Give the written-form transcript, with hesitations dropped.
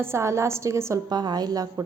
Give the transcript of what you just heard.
ಲಾಸ್ಟಿಗೆ ಸ್ವಲ್ಪ ಆಯಿಲ್ ಹಾಕ್ಬಿಟ್ಟು.